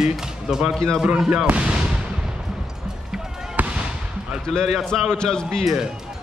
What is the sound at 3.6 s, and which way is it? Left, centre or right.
Basketball bounce, right.